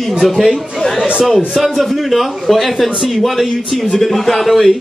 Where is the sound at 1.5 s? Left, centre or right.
Centre.